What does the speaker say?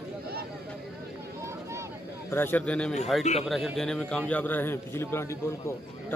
Pressure देने में, height का प्रेशर देने में कामयाब रहे हैं। पिछली पेनाल्टी बॉल को।